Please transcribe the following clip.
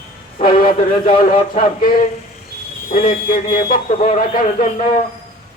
সৈয়দ রেজাউল হক সাহেবকে সিলেটকে নিয়ে বক্তব্য রাখার জন্য।